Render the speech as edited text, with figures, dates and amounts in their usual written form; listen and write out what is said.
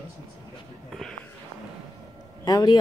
Already.